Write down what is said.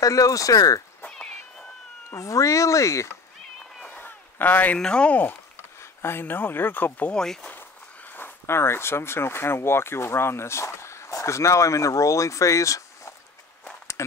Hello, sir. Really? I know. I know, you're a good boy. Alright, so I'm just going to kind of walk you around this, because now I'm in the rolling phase. And